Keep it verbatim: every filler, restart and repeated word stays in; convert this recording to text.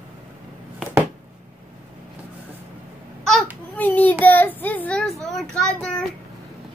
Oh, we need the scissors or cutter.